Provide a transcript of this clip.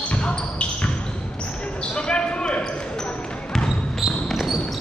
Come back to it.